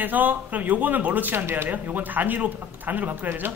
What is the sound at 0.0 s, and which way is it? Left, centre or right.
Speech, right.